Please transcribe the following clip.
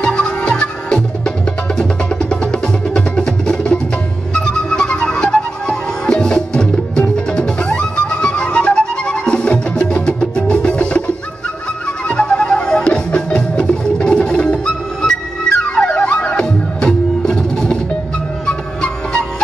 (no speech)